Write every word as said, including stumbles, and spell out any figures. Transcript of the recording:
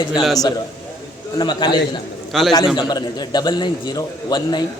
ವಿಳಾಸ. ನಮ್ಮ ಕಾಲೇಜಿನ college college number. Number ಹೇಳ್ತೀವಿ double nine zero one nine.